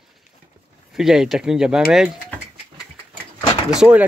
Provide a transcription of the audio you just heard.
Figyeljétek, mindjárt bemegy. De szólj.